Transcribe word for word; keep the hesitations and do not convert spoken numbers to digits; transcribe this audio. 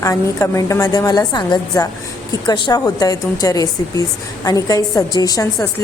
आणि कमेंटमध्ये मला सांगत जा की कशा होत आहे तुमच्या रेसिपीज आणि काही सजेशन्स असले.